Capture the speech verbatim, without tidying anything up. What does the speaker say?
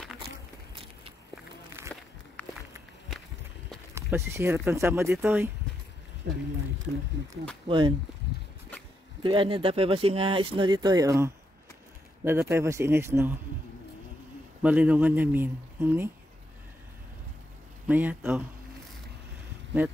Masisiratan sama dito eh. One. Ito yan, dapay basi nga snow dito eh, oh. Nadapay basi nga snow. Malinungan niya min. Hindi? Mayat, oh. Mayat.